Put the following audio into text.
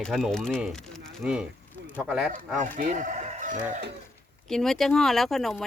ขนมนี่ นี่ช็อกโกแลตเอากิน นะ กินมื้อจังห่อแล้วขนม